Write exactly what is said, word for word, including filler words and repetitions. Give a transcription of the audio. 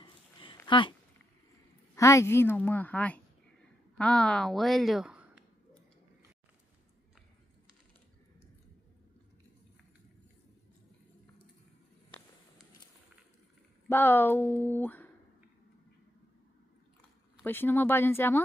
Hai! Hai, vino, mă, hai! Aoleu! Bau! Păi și nu mă bagi în seamă?